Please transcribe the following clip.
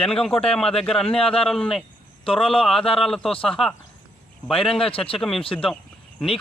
జనగం కోటయ్య, మా దగ్గర అన్ని ఆధారాలు ఉన్నాయి. త్వరలో ఆధారాలతో సహా బహిరంగ చర్చకు మేము సిద్ధం. నీకు.